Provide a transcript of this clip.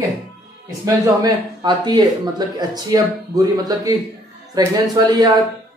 है, स्मेल जो हमें आती है मतलब कि अच्छी या बुरी, मतलब कि फ्रेग्रेंस वाली या।